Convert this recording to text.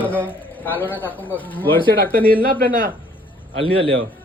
वर्ष टाकता येईल ना आपल्याला, अल्नी झाली.